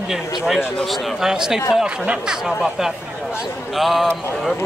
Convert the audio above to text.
Games, right? Yeah, no snow. State playoffs are next. How about that for you guys? Whoever